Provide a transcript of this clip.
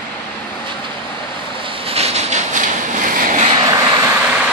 (no speech)